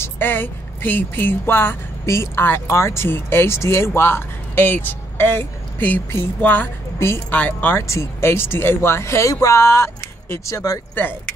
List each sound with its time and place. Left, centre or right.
0.0 s speech: left
7.0 s speech: left
7.3 s speech: centre
7.7 s speech: left